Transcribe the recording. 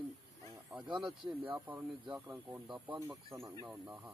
Aganachi me·aparangni jakrangko ondapan baksa nang·na on·aha.